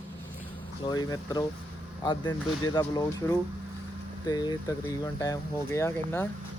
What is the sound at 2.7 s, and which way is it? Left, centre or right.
Speech, centre.